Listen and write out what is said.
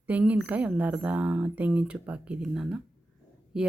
ತೆಂಗಿನಕಾಯಿ ಒಂದು ಅರ್ಧ ತೆಂಗಿನ ಚುಪ್ಪು ಹಾಕಿದ್ದೀನಿ ನಾನು. ಈ.